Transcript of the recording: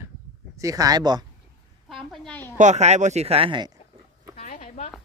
สิขายบ่ ถามพ่อใหญ่ค่ะ พ่อขายบ่สิขายให้ ขายให้บ่